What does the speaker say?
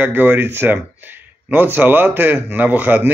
Как говорится. Ну вот салаты на выходные.